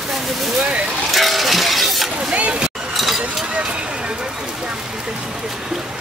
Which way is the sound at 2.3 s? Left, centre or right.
Right.